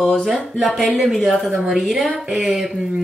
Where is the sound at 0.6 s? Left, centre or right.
Centre.